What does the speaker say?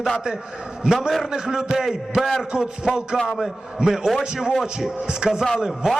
Кидати на мирних людей "Беркут" з палками. Ми очі в очі сказали.